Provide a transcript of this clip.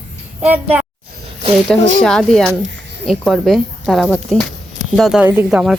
তো এটা হচ্ছে আদিয়ান এ করবে তারাবাতি। দাও দাও এদিক দাও আমার।